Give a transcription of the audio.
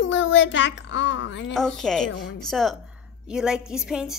Glue it back on. Okay, soon. So you like these paints?